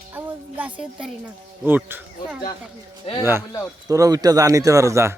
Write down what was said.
আমি গাছে উঠতারি না। উঠ যা, তোরা উঠটা যা নিতে পারো যা।